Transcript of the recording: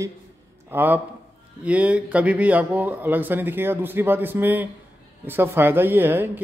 आप ये कभी भी आपको अलग सा नहीं दिखेगा। दूसरी बात, इसमें इसका फ़ायदा ये है कि।